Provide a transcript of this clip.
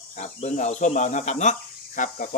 ครับเบิ่งเอาชมเอานะครับเนาะครับก็ขอ